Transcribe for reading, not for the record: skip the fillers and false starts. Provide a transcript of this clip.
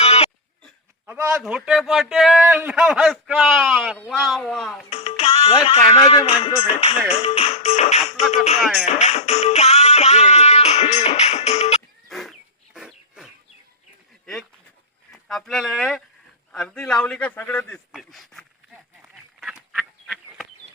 अबा धोटे पाटील, नमस्कार. वा वा, लय कानाचे माणसं भेटले. आपलं कसं आहे, एक आपल्याला अर्धी लावली का सगळे दिसते.